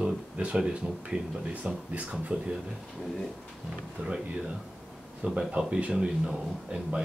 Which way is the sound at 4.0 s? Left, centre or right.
Right.